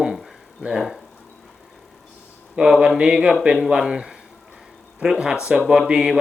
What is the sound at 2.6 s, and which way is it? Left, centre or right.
Speech, centre.